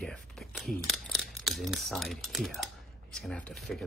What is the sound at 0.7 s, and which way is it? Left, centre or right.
Speech, centre.